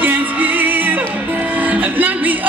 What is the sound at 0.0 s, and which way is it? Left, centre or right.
Music, right.